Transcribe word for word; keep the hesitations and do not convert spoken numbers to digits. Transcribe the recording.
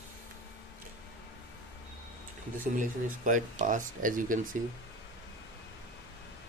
The simulation is quite fast, as you can see.